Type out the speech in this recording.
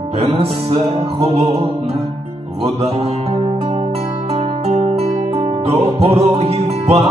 Де несе холодна вода до порогів.